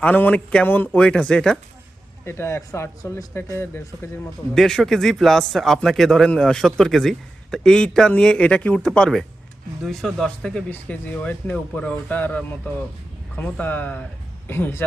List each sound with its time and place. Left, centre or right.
0.0 s speech: centre
2.2 s speech: left
4.5 s speech: centre; by 14.8 s left